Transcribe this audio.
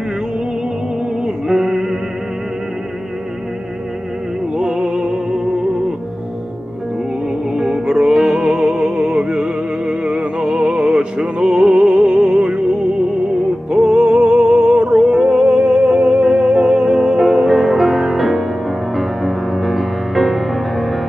Уныло в дубраве ночною порой.